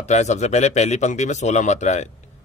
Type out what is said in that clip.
मात्राएं। सबसे पहले पहली पंक्ति में 16 मात्राएं।